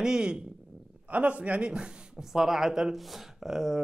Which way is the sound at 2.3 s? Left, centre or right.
Centre.